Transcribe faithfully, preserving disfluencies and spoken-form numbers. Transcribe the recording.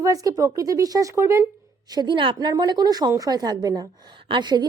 ইউনিভার্সকে প্রকৃত বিশ্বাস করবেন, সেদিন আপনার মনে কোনো সংশয় থাকবে না, আর সেদিন।